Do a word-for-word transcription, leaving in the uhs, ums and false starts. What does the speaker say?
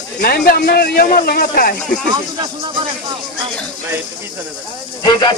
নাইম ভাই, আপনারা রিয়া মারলো মাথায়। যে।